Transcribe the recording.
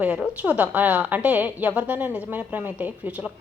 చూద్దాం. అంటే ఎవరిదైనా నిజమైన ప్రేమ అయితే ఫ్యూచర్లో.